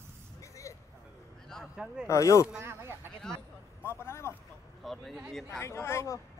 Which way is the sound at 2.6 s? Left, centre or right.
Right.